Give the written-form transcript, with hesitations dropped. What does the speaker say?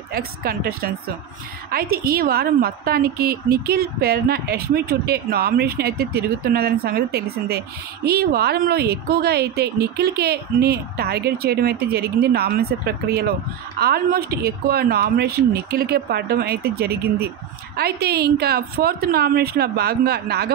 Ex contestants. అయితే ఈ వారం మొత్తానికి నిఖిల్, ప్రేరణ, యష్మి చుట్టే నామినేషన్ అయితే తిరుగుతున్నదనే సంగతి తెలిసిందే. ఈ వారంలో ఎక్కువగా అయితే నిఖిల్కే టార్గెట్ చేయడం అయితే జరిగింది. నామినేషన్ ప్రక్రియలో ఆల్మోస్ట్ ఎక్కువ నామినేషన్ నిఖిల్కే పడడం అయితే జరిగింది. అయితే ఇంకా ఫోర్త్ నామినేషన్లో భాగంగా నాగ.